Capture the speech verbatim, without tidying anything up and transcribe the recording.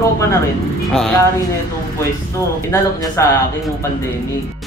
Tropa na rin. Ah. Kaya rin na itong pwesto. Inalok niya sa akin yung pandemic.